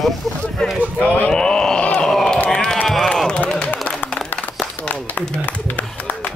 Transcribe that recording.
Good match, boys.